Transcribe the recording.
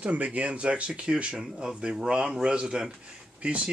System begins execution of the ROM resident PC.